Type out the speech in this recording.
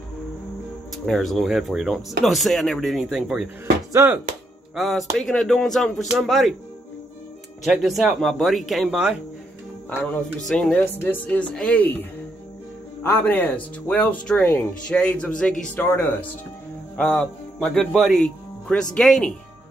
There's a little head for you. Don't say I never did anything for you. So, speaking of doing something for somebody, check this out. My buddy came by. I don't know if you've seen this. This is a Ibanez 12-string Shades of Ziggy Stardust. My good buddy Chris Gainey.